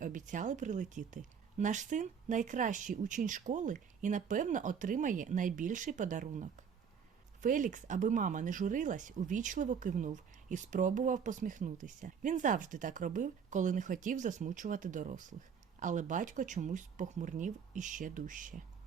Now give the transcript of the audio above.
Обіцяли прилетіти. Наш син найкращий учень школи і, напевно, отримає найбільший подарунок. Фелікс, аби мама не журилась, увічливо кивнув і спробував посміхнутися. Він завжди так робив, коли не хотів засмучувати дорослих. Але батько чомусь похмурнів іще дужче.